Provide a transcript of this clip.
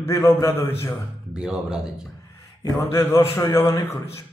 Bila Obradovićeva. Bila Obradovićeva. I onda je došao Jovan Nikolić.